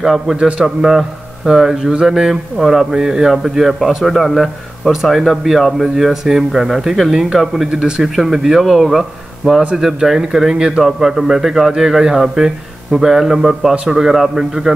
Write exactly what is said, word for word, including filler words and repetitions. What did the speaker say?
आपको जस्ट अपना user name और आपने यहाँ पे जो है पासवर्ड डालना है और साइन अप भी आपने जो है सेम करना है, ठीक है। लिंक आपको नीचे डिस्क्रिप्शन में दिया हुआ होगा, वहाँ से जब ज्वाइन करेंगे तो आपका ऑटोमेटिक आ जाएगा। यहाँ पे mobile number, password वगैरह आपने एंटर करना।